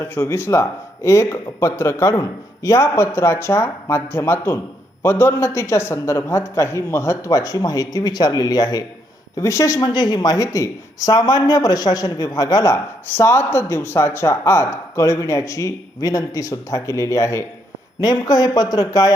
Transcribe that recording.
24ला एक पत्र काढून या पत्राच्या माध्यमातून पदोन्नतीच्या संदर्भात काही महत्त्वाची माहिती विचारलेली आहे. विशेष म्हणजे ही माहिती सामान्य प्रशासन विभागाला 7 दिवसाच्या आत कळविण्याची विनंती सुद्धा केलेली आहे. नेमकं हे पत्र काय?